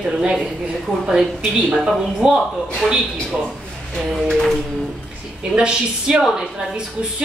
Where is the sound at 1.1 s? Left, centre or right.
Centre.